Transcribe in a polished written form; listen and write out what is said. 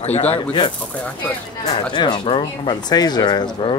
Okay, you got it? We got it? Okay, I trust you. God damn, bro. I'm about to tase your ass, bro.